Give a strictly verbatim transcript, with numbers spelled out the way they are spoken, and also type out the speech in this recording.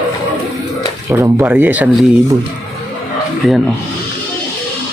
Walang barya, isang libo. Ayan oh.